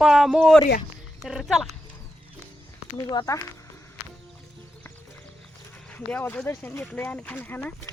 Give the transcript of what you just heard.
मोरया. तर चला निघू आता. देवाचं दर्शन घेतलंय आणि खाना खाना.